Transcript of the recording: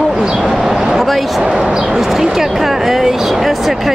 Gucken. Aber ich trinke ja kein, ich esse ja kein.